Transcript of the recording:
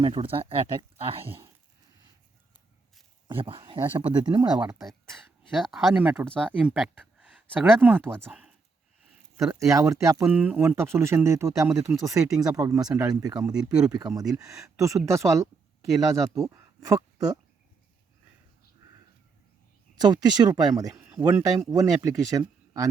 निमॅटोडचा attack आहे. हे पहा, हे अशा पद्धतीने मुळ्या वाढत आहेत. हा निमॅटोडचा इम्पॅक्ट सगळ्यात महत्त्वाचा. तर यावरती आपण one top solution देतो. त्यामध्ये तुमचं सेटिंगचा प्रॉब्लेम असेल डाळिंब पिकामधील, पेरू पिकामधील, तो सुद्धा सॉल्व केला जातो फक्त 3400 रुपयामध्ये, one time one application. आणि.